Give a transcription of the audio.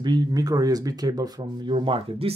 Micro USB cable from Euromarket. This